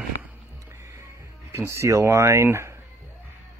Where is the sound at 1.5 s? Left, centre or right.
Right.